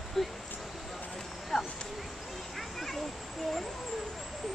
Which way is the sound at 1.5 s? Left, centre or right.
Centre.